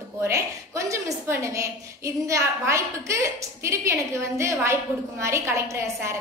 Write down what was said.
போகிறேன். கொஞ்சம் மிஸ் பண்ணுவேன். இந்த வாய்ப்புக்கு திருப்பி எனக்கு வந்து வாய்ப்பு கொடுக்குமாறு கலெக்டர் சார்.